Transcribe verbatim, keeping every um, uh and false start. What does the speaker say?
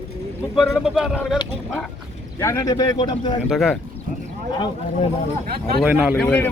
ముప్పై రెండు ముప్పై ఆరు నాలుగు వేలు. యాభై డెబ్బై కోటి అమ్ముతున్నారు. ఎంతగా? అరవై నాలుగు వేలు.